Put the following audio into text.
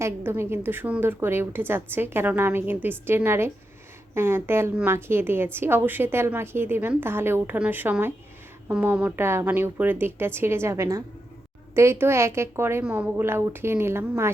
একদমই কিন্তু সুন্দর করে উঠে যাচ্ছে, কেননা আমি কিন্তু স্ট্রেনারে তেল মাখিয়ে দিয়েছি। অবশ্যই তেল মাখিয়ে দিবেন, তাহলে উঠানোর সময় মোমোটা মানে উপরের দিকটা ছিঁড়ে যাবে না। তো এই তো এক এক করে মোমোগুলা উঠিয়ে নিলাম।